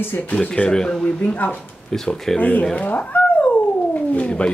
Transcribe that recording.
This is a carrier. When we bring out. This for carrier. Wait, but.